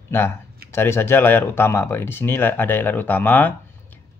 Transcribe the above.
Nah, cari saja layar utama. Di sini ada layar utama.